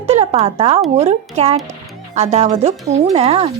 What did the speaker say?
இதில் பார்த்தா ஒரு கேட், அதாவது பூனை.